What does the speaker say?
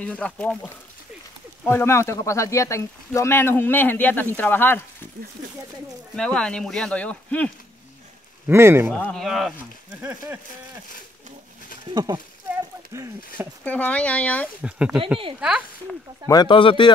Hice un raspón. Hoy lo menos tengo que pasar dieta, lo menos un mes en dieta sin trabajar. Me voy a venir muriendo yo. Mínimo. Dios, man. Ay, ay, ay. Bueno, entonces, tía.